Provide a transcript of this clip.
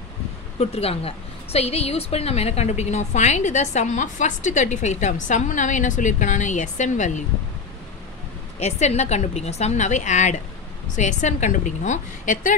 கொடுத்துருக்காங்க. ஸோ இதை யூஸ் பண்ணி நம்ம என்ன கண்டுபிடிக்கணும்? Find the sum of first 35 term. சம்னாவே என்ன சொல்லியிருக்கேன் நான்? SN value. SN தான் கண்டுபிடிக்கணும். சம்னாவே add. So SN கண்டுபிடிக்கணும். எத்தனை?